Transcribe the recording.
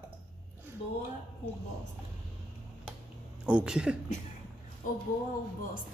Boa ou bosta? O quê? Ou boa ou bosta.